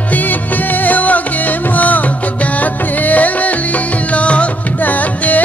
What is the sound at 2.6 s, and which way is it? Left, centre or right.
Music, left.